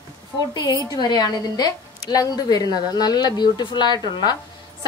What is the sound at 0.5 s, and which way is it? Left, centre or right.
A woman's voice, left.